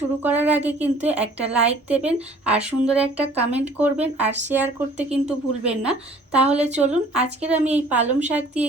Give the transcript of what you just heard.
শুরু করার আগে কিন্তু একটা লাইক দেবেন আর সুন্দর একটা কমেন্ট করবেন আর শেয়ার করতে কিন্তু ভুলবেন না। তাহলে চলুন আজকের আমি এই পালং শাক দিয়ে